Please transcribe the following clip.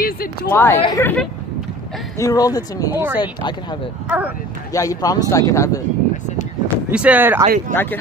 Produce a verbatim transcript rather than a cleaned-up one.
Why? You rolled it to me. You said I could have it. Yeah, you promised I could have it. You said I, I could.